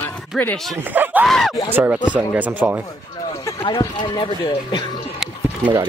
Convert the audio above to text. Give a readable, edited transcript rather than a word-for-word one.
British. Sorry about the sun, guys. I'm falling. I never do it. Oh my god.